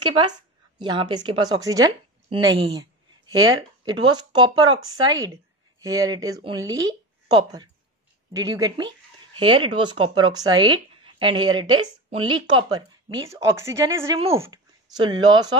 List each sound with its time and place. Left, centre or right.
0.0 s a woman's voice: centre